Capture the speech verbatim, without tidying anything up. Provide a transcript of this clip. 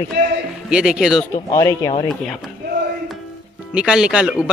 ये देखिए दोस्तों, और एक है, और एक है यहाँ पर। निकाल निकाल।